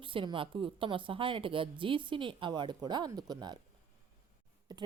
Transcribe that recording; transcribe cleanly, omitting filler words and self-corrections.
సినిమాకు ఉత్తమ సహాయ నటిగా జీ సినీ అవార్డు కూడా అందుకున్నారు.